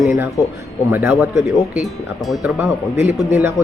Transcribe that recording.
Ni nako. Kung madawat ko di okay, naa pa ko'y trabaho. Kung dili pud nila ko.